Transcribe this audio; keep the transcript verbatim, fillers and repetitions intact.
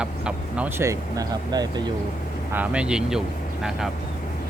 กับน้องเชกนะครับ ได้ไปอยู่อ่าแม่หญิงอยู่นะครับ